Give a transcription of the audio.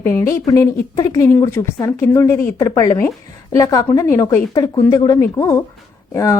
అయిపోయింది. ఇప్పుడు నేను ఇత్తడి క్లీనింగ్ కూడా చూపిస్తాను. కింద ఉండేది ఇత్తడి పళ్ళమే. ఇలా కాకుండా నేను ఒక ఇత్తడి కుందె కూడా మీకు.